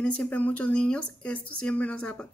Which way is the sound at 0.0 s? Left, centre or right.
Centre.